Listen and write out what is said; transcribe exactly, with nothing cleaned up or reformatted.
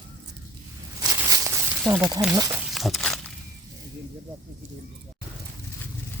มาบ่ทันเนาะ ครับ